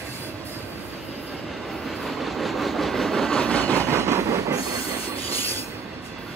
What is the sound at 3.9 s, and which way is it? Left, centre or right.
Train, right.